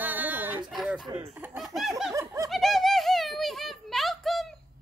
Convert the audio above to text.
And over here we have Malcolm.